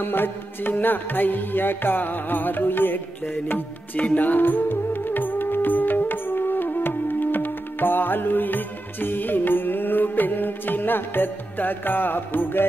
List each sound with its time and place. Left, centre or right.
0.0 s music: left